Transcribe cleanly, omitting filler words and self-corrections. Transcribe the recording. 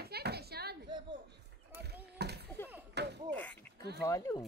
کو حالو.